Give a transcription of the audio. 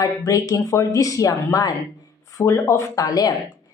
Heartbreaking for this young man, full of talent.